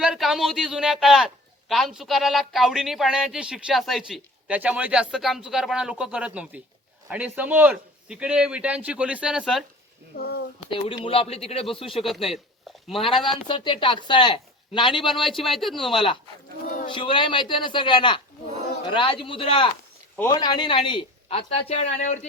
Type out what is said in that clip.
काम होती जुन्या काळात. काम चुकाराला कावडीनी पाण्याची शिक्षा असायची, त्याच्यामुळे जास्त काम चुकारपणा लोक करत नव्हती. आणि समोर तिकडे विटांची खोली आहे ना सर, तेवढी मुलं आपली तिकडे बसू शकत नाहीत. महाराजांचं ते टाकसाळ आहे. नाणी बनवायची माहिती ना तुम्हाला? शिवराय माहिती आहे ना सगळ्यांना? राजमुद्रा, होन आणि नाणी. आताच्या नाण्यावरती.